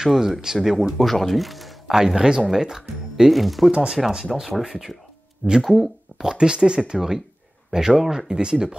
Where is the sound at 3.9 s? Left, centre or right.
Centre.